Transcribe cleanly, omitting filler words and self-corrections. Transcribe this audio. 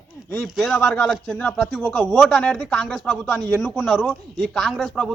ఈ పేద వర్గాలకు చెందిన ప్రతి ఒక్క ఓటు అనేది కాంగ్రెస్ ప్రభుత్వాన్ని ఎన్నుకున్నారు. ఈ కాంగ్రెస్ ప్రభుత్వం.